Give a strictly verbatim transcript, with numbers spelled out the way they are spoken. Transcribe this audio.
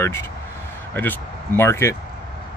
I just mark it.